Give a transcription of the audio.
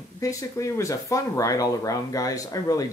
Basically, it was a fun ride all around, guys. I really